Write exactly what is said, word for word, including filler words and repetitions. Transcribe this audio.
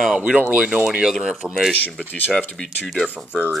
Now, we don't really know any other information, but these have to be two different variables.